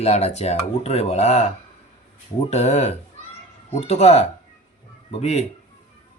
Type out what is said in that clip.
लाडाच्या, उठ रे बाळा, उठ. उठतो का बबी?